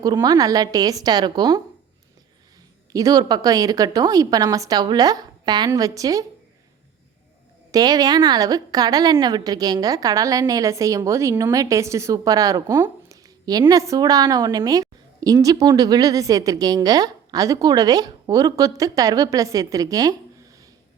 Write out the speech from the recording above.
குருமா நல்லா டேஸ்ட்டாக இருக்கும். இது ஒரு பக்கம் இருக்கட்டும். இப்போ நம்ம ஸ்டவ்வில் பேன் வச்சு தேவையான அளவு கடலெண்ணெய் விட்டுருக்கேங்க. கடலெண்ணெயில் செய்யும்போது இன்னுமே டேஸ்ட்டு சூப்பராக இருக்கும். எண்ணெய் சூடான ஒன்றுமே இஞ்சி பூண்டு விழுது சேர்த்துருக்கேங்க. அது கூடவே ஒரு கொத்து கருவேப்பிலை சேர்த்துருக்கேன்.